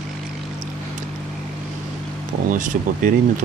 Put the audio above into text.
Полностью по периметру.